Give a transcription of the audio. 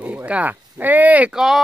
Ika. Ê, có.